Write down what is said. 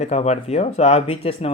కాబడతాయో so ఆ బీచెస్ని.